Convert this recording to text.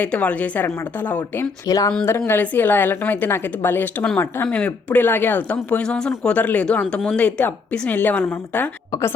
అయితే వాళ్ళు చేశారనమాట తలా ఒకటి. ఇలా అందరం కలిసి ఇలా వెళ్ళటం అయితే నాకైతే భలే ఇష్టం అనమాట. మేము ఎప్పుడు ఇలాగే వెళ్తాం. పోయిన సంవత్సరం కుదరలేదు, అంతకుముందు అయితే అప్పీసం వెళ్ళామన్నమాట. ఒక.